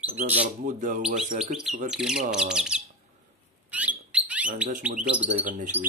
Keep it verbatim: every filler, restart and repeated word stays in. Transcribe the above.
هذا ضرب مدة هو ساكت، غير كيما ما عندهاش مدة بدا يغني شوية.